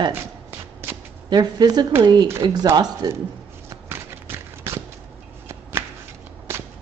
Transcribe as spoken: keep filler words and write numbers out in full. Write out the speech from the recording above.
They're physically exhausted.